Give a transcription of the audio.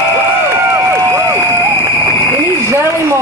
I mi želimo